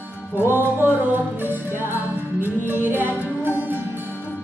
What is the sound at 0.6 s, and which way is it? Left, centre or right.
Music, right.